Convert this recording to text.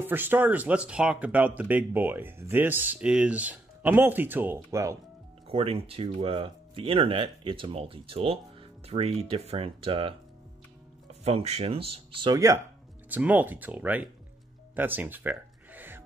For starters, let's talk about the big boy. This is a multitool. Well, according to the internet, it's a multitool. Three different functions. So yeah, it's a multitool, right? That seems fair.